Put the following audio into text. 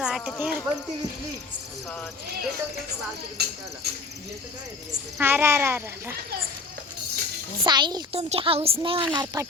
वाटते. अरे अरे अरे अरे. साहिल, तुमची हाऊस नाही होणार. पट.